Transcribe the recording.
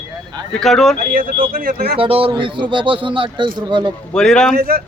पिकाडोर? पिकाडोर 20 रुपयापासून 28 रुपये लोक. बळीराम?